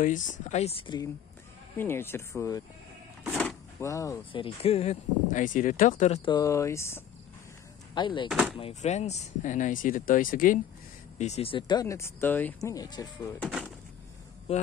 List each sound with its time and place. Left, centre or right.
0.0 s speech: left
8.3 s speech: centre
8.5 s speech: left
13.4 s speech: centre